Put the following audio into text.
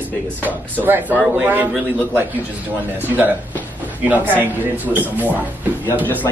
Big as fuck. So right, far away, it really looked like you just doing this. You gotta, you know what I'm saying, get into it some more. Yep, just like.